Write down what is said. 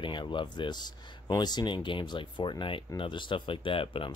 I love this. I've only seen it in games like Fortnite and other stuff like that, but I'm